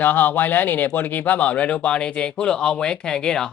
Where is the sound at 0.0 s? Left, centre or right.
Left.